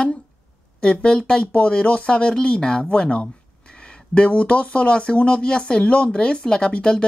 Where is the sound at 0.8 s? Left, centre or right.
Left.